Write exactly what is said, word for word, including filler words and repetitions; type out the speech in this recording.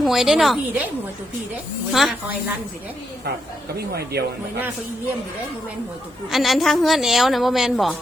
หวยได้เนาะ พี่เด้หวยตัวพี่เด้หวยหน้าเขาไอ้ลั่นพี่เด้ ครับ ก็มีหวยเดียว หวยหน้าเขาอีเลี่ยมพี่เด้บ่แม่นหวยตัวพี่ อันอันทางเฮือนแอลนะบ่แม่นบ่